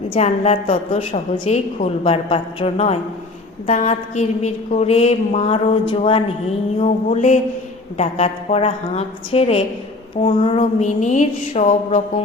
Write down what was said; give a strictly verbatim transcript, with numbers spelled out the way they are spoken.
জানলা তত সহজেই খুলবার পাত্র নয়। দাঁত কিরমির করে মারো জোয়ান হেইয়ো বলে ডাকাত পড়া হাঁক ছেড়ে পনেরো মিনিট সব রকম।